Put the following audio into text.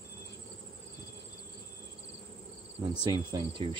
And then same thing too.